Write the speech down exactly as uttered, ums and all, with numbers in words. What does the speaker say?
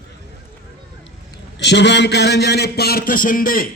शुभम कारंजे आणि पार्थ शिंदे.